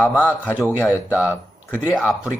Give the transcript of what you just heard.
담아 가져오게 하였다. 그들이 아프리카